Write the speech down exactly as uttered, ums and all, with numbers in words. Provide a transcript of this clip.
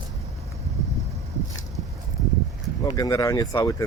No generalnie cały ten